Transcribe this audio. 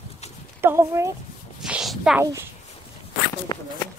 Dorridge Station.